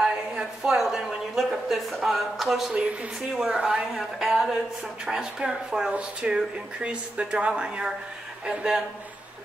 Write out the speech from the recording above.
I have foiled, and when you look up this closely, you can see where I have added some transparent foils to increase the drama here, and then